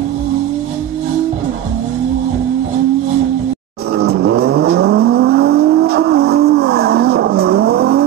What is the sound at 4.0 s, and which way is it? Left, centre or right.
Vehicle, right.